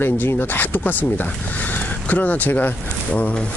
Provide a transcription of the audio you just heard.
엔진이나 다 똑같습니다. 그러나 제가